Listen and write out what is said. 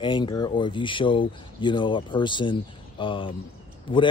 Anger, or if you show, a person whatever.